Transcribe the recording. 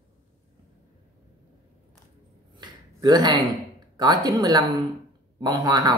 Cửa hàng có 95 bông hoa hồng.